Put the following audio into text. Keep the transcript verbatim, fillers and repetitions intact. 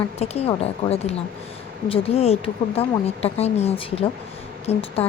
থেকেই অর্ডার করে দিলাম। যদিও এইটুকুর দাম অনেক টাকাই নিয়েছিল, কিন্তু তার।